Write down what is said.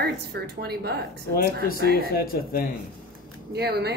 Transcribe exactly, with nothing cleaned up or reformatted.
For twenty bucks. We'll have to see if that's a thing. Yeah, we might.